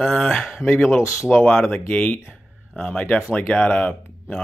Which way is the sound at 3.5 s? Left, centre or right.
Left.